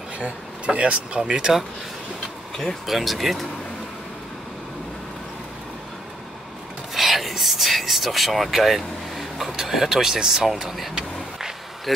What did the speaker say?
Okay, die ersten paar Meter. Okay, Bremse geht. Ist doch schon mal geil. Guckt, hört euch den Sound an hier. Der